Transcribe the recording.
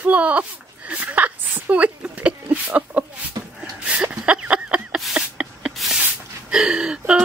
Floor. Sweeping up.